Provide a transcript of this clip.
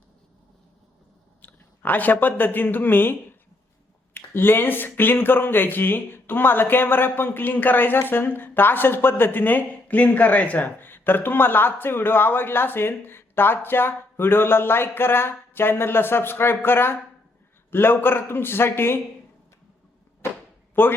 अशा पद्धतीने तुम्ही लेन्स क्लीन करून घ्यायची. तुम्हाला कॅमेरा पण क्लीन करायचा असेल तर अशाच पद्धतीने क्लीन करायचा. तर तुम्हाला आजचा व्हिडिओ आवडला असेल तर आजच्या व्हिडिओला लाईक करा, चॅनलला सबस्क्राईब करा. लवकर तुमच्यासाठी.